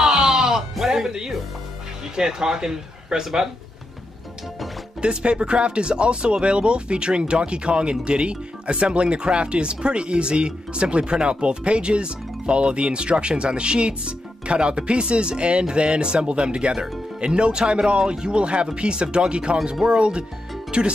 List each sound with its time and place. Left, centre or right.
0.0 s music: centre
2.1 s speech: right
5.0 s speech: right